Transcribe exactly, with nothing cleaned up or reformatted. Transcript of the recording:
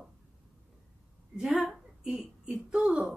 Ya, y, y todo.